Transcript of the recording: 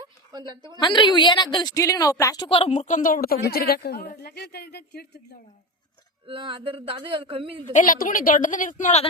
ಅಂದ್ರೆ ಇವು ಏನಾಗಲ್ಲ ಸ್ಟೀಲಿಗೆ, ನಾವು ಪ್ಲಾಸ್ಟಿಕ್ ಹೊರ ಮುರ್ಕೊಂಡ್ ಹೋಗ್ಬಿಡ್ತಾವ ಗುಜ್ರಿಗೆ ಹಾಕಂಗ. ಅದ್ರದ್ದು ಅದು ಕಮ್ಮಿ. ಇಲ್ಲ, ತಗೊಂಡಿ ದೊಡ್ಡದನ್ನ ಇರ್ತ ನೋಡ. ಅದನ್ನ.